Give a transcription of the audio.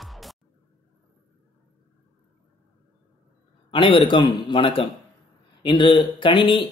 அனைவருக்கும் வணக்கம். இன்று கணினி